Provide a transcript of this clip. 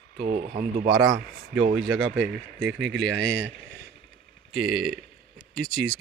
तो हम दोबारा जो इस जगह पे देखने के लिए आए हैं कि किस चीज़।